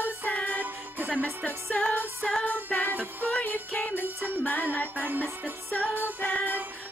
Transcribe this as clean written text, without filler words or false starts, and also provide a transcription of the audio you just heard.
sad, 'cause I messed up so, so bad. Before you came into my life, I messed up so bad.